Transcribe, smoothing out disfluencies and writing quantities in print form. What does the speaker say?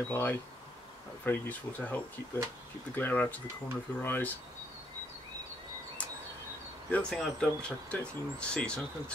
Nearby. That's very useful to help keep the glare out of the corner of your eyes. The other thing I've done, which I don't think you can see, so I'm going to